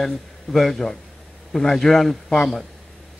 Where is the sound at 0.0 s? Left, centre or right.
Centre.